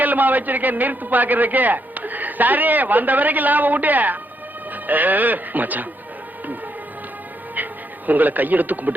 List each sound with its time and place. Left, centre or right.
0.0 s a man's voice: right
7.5 s music: right